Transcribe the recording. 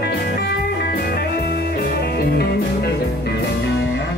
(no speech)